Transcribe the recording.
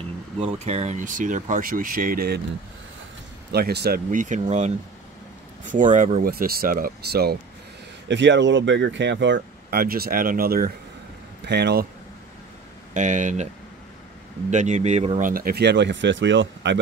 Little Karen, you see they're partially shaded, and like I said, we can run forever with this setup. So if you had a little bigger camper, I'd just add another panel, and then you'd be able to run. If you had like a fifth wheel, I bet.